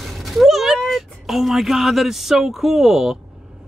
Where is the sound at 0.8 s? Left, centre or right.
Centre.